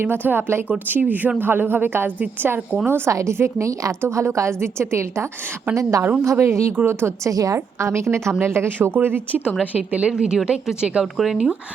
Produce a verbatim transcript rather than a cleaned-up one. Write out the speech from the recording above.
মাথায় অ্যাপ্লাই করছি, ভীষণ ভালোভাবে কাজ দিচ্ছে আর কোনো সাইড এফেক্ট নেই। এত ভালো কাজ দিচ্ছে তেলটা, মানে দারুণভাবে রিগ্রোথ হচ্ছে হেয়ার। আমি এখানে থাম্বনেলটাকে শো করে দিচ্ছি, তোমরা সেই তেলের ভিডিওটা একটু চেক আউট করে নিও।